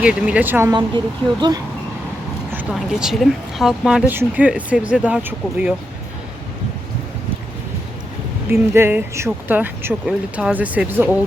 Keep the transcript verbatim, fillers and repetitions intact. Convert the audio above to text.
Girdim, ilaç almam gerekiyordu. Şuradan geçelim. Halkmar'da çünkü sebze daha çok oluyor. Bim'de, Şok'ta çok öyle taze sebze oldu.